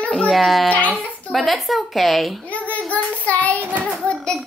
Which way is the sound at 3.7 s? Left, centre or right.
Right.